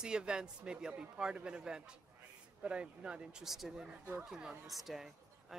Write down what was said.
See events, maybe I'll be part of an event, but I'm not interested in working on this day.